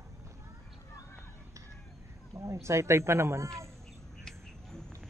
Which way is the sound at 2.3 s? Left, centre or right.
Right.